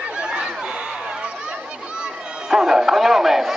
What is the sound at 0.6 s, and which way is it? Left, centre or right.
Chatter, centre.